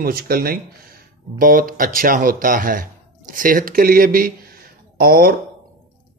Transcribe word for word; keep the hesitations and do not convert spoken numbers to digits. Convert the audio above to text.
मुश्किल नहीं, बहुत अच्छा होता है सेहत के लिए भी और।